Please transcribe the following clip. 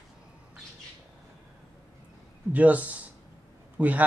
Just we